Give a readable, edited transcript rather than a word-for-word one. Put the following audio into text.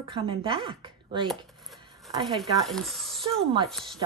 Coming back. Like, I had gotten so much stuff.